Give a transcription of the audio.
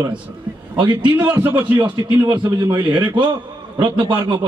रहेछ। अघि 3 वर्षपछि, अस्ति 3 वर्षपछि मैले हेरेको रत्न पार्कमा।